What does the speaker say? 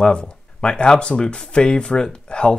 Level. My absolute favorite health